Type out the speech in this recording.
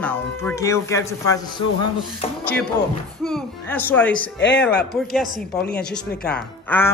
Não, porque eu quero que você faça o seu rango, tipo, é só isso. Ela, porque assim, Paulinha, deixa eu explicar. A